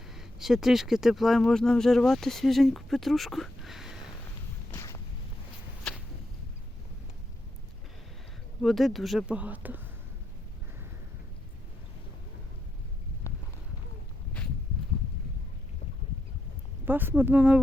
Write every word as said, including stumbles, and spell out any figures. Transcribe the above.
Ще трішки тепла і можна вже рвати свіженьку петрушку. Води дуже багато. Пасмурно на